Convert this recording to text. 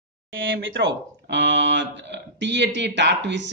મિત્રો, TAT TAT વિશે.